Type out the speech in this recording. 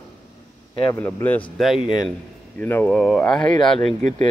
Having a blessed day, and you know, I hate I didn't get that.